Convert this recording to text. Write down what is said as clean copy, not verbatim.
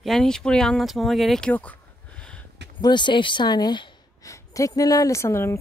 Yani hiç burayı anlatmama gerek yok. Burası efsane. Teknelerle sanırım.